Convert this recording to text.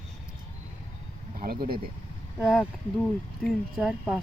ভালো করে দে। 1, 2, 3, 4, 5।